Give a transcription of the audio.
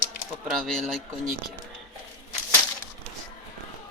Poprawię lajkonikiem.